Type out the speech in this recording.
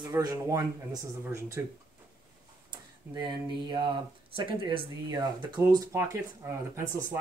The version 1, and this is the version 2. And then the second is the closed pocket, the pencil.